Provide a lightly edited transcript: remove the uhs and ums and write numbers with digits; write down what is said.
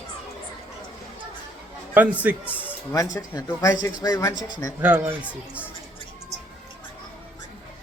16. 16 ને 256 516 ને? હા, 16.